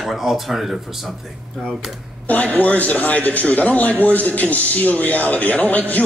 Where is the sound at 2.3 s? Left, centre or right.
Left.